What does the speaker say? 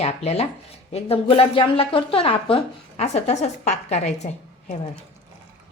आपल्याला एकदम गुलाबजामला करतो ना आपण, असं तसंच पाक करायचा आहे. हे बघा.